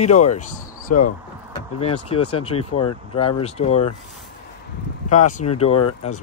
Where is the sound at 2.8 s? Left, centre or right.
Centre.